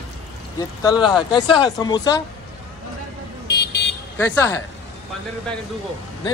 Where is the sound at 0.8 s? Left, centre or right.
Centre.